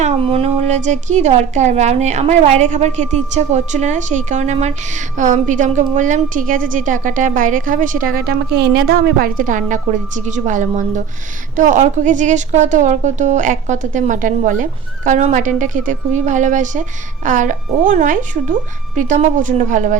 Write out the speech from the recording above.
মনে হলো যে কী দরকার, মানে আমার বাইরে খাবার খেতে ইচ্ছা করছিলো না, সেই কারণে আমার প্রীতমকে বললাম ঠিক আছে, যে টাকাটা বাইরে খাবে সে টাকাটা আমাকে এনে দাও, আমি বাড়িতে রান্না করে দিচ্ছি কিছু ভালো মন্দ। তো অর্ককে জিজ্ঞেস করা, তো অর্ক তো এক কথাতে মাটন বলে, কারণ ও মাটনটা খেতে খুবই ভালোবাসে। আর ও নয় শুধু, প্রীতমও প্রচণ্ড ভালোবাসে।